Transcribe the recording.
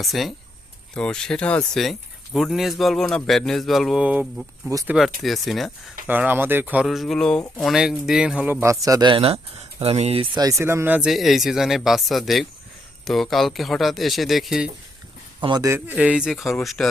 আছে। তো সেটা হচ্ছে গুড নিউজ বলবো না ব্যাড নিউজ বলবো বুঝতে পারতেছি না, কারণ আমাদের খরগোশগুলো অনেক দিন হলো বাচ্চা দেয় না, আর আমি চাইছিলাম না যে এই সিজনে বাচ্চা দেখ। তো কালকে হঠাৎ এসে দেখি আমাদের এই যে খরগোশটা।